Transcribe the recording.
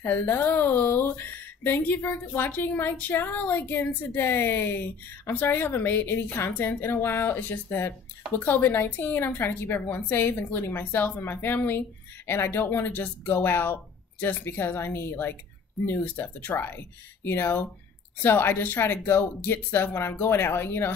Hello. Thank you for watching my channel again today. I'm sorry I haven't made any content in a while. It's just that with COVID-19, I'm trying to keep everyone safe, including myself and my family. And I don't want to just go out just because I need like new stuff to try, you know? So I just try to go get stuff when I'm going out. And, you know,